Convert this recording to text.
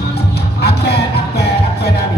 Akpe, akpe, akpe na mi.